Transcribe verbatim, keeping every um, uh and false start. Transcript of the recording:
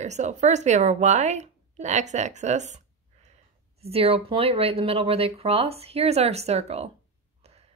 So first we have our y and x-axis, zero point right in the middle where they cross. Here's our circle.